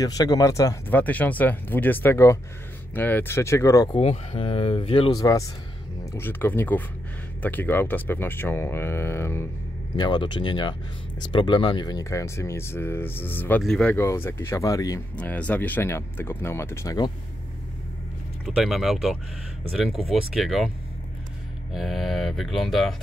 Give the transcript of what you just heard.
1 marca 2023 roku wielu z Was, użytkowników takiego auta, z pewnością miała do czynienia z problemami wynikającymi z wadliwego, z jakiejś awarii zawieszenia tego pneumatycznego. Tutaj mamy auto z rynku włoskiego. Wygląda.